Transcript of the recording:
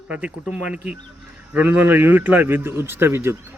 ప్రతి కుటుంబానికి 200 యూనిట్ల ఉచిత విద్యుత్.